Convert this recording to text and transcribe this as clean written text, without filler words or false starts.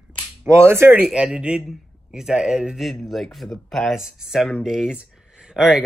Well, it's already edited, because I edited, like, for the past 7 days. Alright.